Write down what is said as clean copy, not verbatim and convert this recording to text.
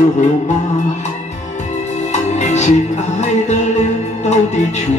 吗？心爱的人到底去？